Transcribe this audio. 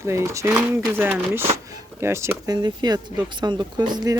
Için güzelmiş. Gerçekten de fiyatı 99 lira.